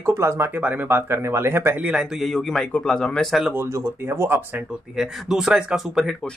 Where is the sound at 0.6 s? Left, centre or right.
Centre.